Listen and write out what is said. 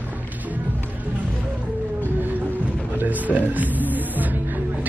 What is this?